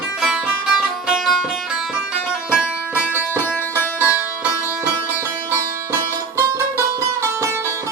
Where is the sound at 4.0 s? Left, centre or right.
Right.